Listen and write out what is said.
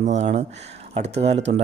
എന്നതാണ് അടുത്ത കാലത്തുണ്ടായ.